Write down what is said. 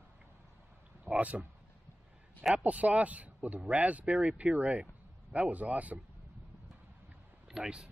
Awesome. Applesauce with raspberry puree. That was awesome. Nice.